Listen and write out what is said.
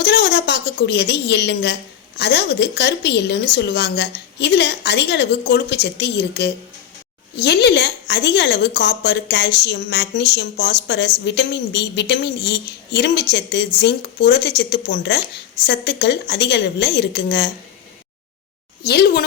முதலாவதாக பார்க்கக்கூடியது எள்ளுங்க. அதாவது கருப்பு எள்ளுன்னு சொல்லுவாங்க. இதில் அதிக அளவு கொழுப்பு சத்து இருக்குது. எள்ளில் அதிக அளவு copper, calcium, magnesium, phosphorus, vitamin B, vitamin E, இரும்புச்சத்து, ஜிங்க், புரதச்சத்து போன்ற சத்துக்கள் அதிக அளவில் இருக்குங்க. எள் உணவு.